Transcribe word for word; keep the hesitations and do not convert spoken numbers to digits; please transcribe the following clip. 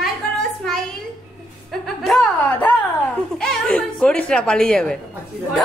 Smile করো, smile. ধা ধা। করিস না, পালিয়ে যাবে।